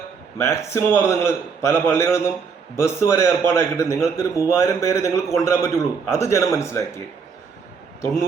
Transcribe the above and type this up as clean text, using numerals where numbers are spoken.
Maximum ആണ് നിങ്ങൾ പല പള്ളികളിൽ നിന്നും ബസ് വരെ ഏർപ്പാടാക്കിയിട്ട് നിങ്ങൾക്കൊരു 3000 പേരെ നിങ്ങൾക്ക് കൊണ്ടുവരാൻ പറ്റുള്ളൂ. അത് ജനം മനസ്സിലാക്കി.